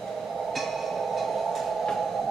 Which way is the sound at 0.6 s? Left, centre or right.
Centre.